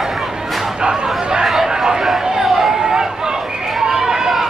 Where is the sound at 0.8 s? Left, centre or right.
Right.